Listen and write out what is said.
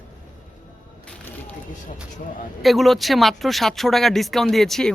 এগুলো হচ্ছে মাত্র 700 টাকা ডিসকাউন্ট দিয়েছি।